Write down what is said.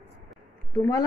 तुम्हाला.